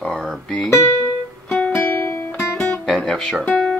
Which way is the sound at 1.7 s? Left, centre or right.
Left.